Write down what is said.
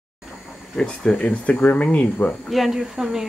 It's the Instagramming ebook. Yeah, and you film me.